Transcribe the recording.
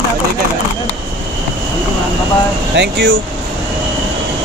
Thank you.